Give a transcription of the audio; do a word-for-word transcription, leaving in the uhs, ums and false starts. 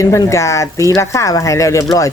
เพิ่นก็ตีราคาไว้ให้แล้วเรียบร้อย